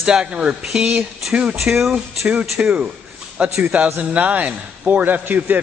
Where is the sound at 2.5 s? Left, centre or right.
Right.